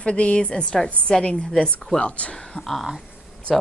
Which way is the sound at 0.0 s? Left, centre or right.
Left.